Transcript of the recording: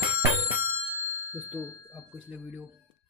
दोस्तों आपको इसलिए वीडियो।